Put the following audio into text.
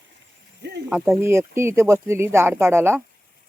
आता ही एकटी इथे बसलेली दाढ काढायला.